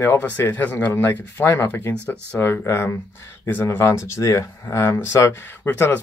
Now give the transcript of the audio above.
Now obviously it hasn't got a naked flame up against it, so there's an advantage there. So we've done as